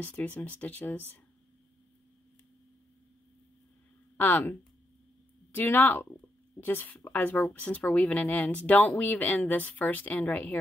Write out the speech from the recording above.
Through some stitches. Do not, just as we're, since we're weaving in ends, don't weave in this first end right here.